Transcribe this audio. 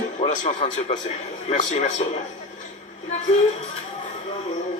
Voilà ce qui est en train de se passer. Merci, merci. Merci.